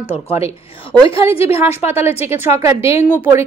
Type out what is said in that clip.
করে। ওইখানে জিবি হাসপাতালের চিকিৎসকরা ডেঙ্গু।